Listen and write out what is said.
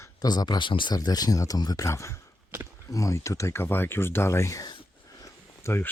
To zapraszam serdecznie na tą wyprawę. No i tutaj kawałek już dalej. To już